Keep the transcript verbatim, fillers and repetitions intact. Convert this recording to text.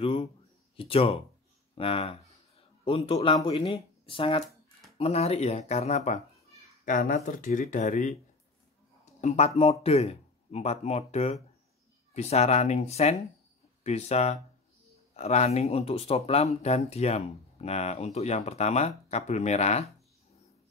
Hijau. Nah, untuk lampu ini sangat menarik ya, karena apa? Karena terdiri dari empat mode, empat mode, bisa running sen, bisa running untuk stop lamp dan diam. Nah, untuk yang pertama kabel merah.